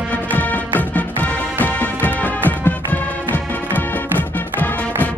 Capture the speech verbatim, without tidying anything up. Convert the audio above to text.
(no speech)